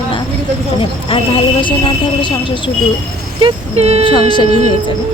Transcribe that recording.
না, মানে আর ভালোবাসা না থাকলে সংসার শুধু সংসারই হয়ে যাবে।